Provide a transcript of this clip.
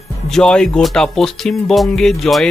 জয় গোটা পশ্চিমবঙ্গে জয়ের।